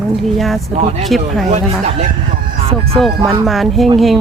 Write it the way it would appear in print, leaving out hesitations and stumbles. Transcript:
นทิยาสรุปคลิปให้นะคะ โศกโศกมันมันเฮงเฮง